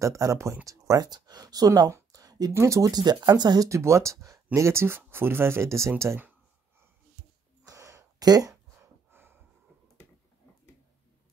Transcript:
That other point, right? So now it means what the answer has to be what? Negative 45 at the same time. Okay.